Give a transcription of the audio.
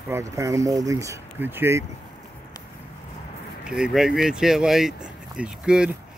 Rocker panel moldings, good shape. Okay, right rear tail light is good.